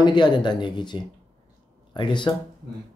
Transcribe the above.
돼야 된다는 얘기지. 알겠어? 네.